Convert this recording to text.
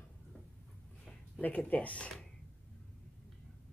Look at this.